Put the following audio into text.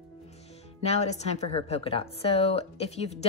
Now it is time for her polka dots. So if you've